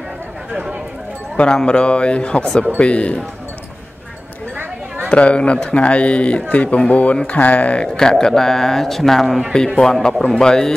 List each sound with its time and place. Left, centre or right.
0.5 s speech: centre
1.3 s a man's voice: left
4.6 s a sound: right
5.1 s a man's voice: left
7.9 s a man's voice: centre